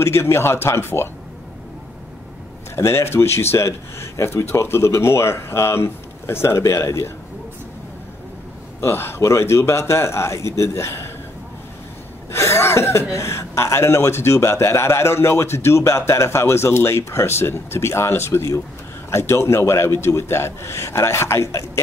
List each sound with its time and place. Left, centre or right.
0.0 s speech: left
2.7 s speech: left
8.8 s speech: left
12.3 s speech: left